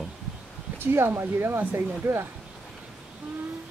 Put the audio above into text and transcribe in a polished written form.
အကြီးအောင်မှာရေထဲမှာစိမ့်နေတွေ့လား။